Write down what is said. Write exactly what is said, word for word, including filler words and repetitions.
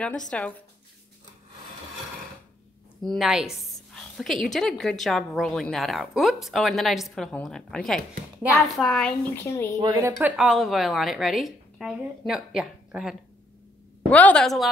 On the stove. Nice. Oh, look at you did a good job rolling that out. Oops. Oh, and then I just put a hole in it. Okay. Now That's fine. You can leave it. we're gonna put olive oil on it. Ready? Can I do it? No. Yeah. Go ahead. Whoa, that was a lot.